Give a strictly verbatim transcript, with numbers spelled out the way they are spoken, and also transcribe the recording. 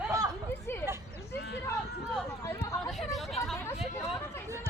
은지 씨, 은지 씨랑.